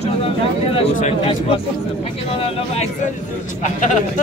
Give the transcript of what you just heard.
8 ming.